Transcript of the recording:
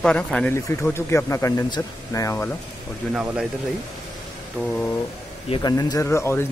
पर finally fit हो चुकी है अपना कंडेंसर नया वाला, और जूना वाला इधर रही। तो ये कंडेंसर।